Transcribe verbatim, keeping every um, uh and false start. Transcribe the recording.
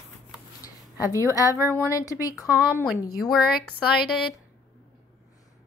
Have you ever wanted to be calm when you were excited?